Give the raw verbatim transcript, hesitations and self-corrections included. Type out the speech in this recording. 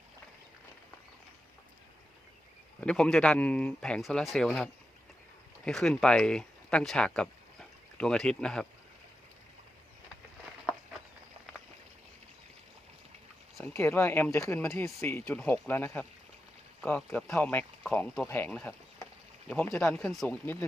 วันนี้ผมจะดันแผงโซลาร์เซลล์นะครับ ให้ขึ้นไปตั้งฉากกับ ดวงอาทิตย์นะครับ สังเกตว่าแอมจะขึ้นมาที่ สี่จุดหก แล้วนะครับ ก็เกือบเท่า max ของตัวแผงนะครับ เดี๋ยวผมจะดันขึ้นสูงอีกนิดนึง